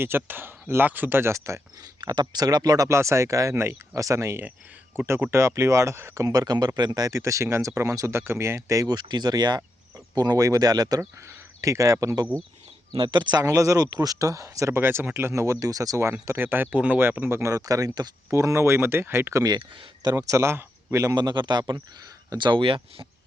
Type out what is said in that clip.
याच्यात लाखसुद्धा जास्त आहे. आता सगळा प्लॉट आपला असा आहे काय? नाही, असा नाही आहे. कुठं कुठं आपली वाढ कंबर कंबरपर्यंत आहे, तिथं शेंगांचं प्रमाणसुद्धा कमी आहे. त्याही गोष्टी जर या पूर्ण वयमध्ये आल्या तर ठीक आहे, आपण बघू. नाहीतर चांगलं जर उत्कृष्ट जर बघायचं म्हटलं 90 दिवसाचं वाण, तर हे आहे पूर्ण वय आपण बघणार आहोत, कारण इथं पूर्ण वयमध्ये हाईट कमी आहे. तर मग चला, विलंब न करता आपण जाऊया.